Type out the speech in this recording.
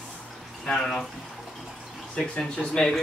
I don't know, 6 inches maybe.